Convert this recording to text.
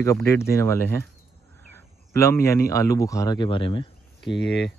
एक अपडेट देने वाले हैं प्लम यानी आलू बुखारा के बारे में कि ये।